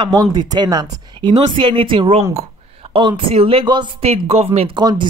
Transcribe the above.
Among the tenants. E no see anything wrong until Lagos State government come.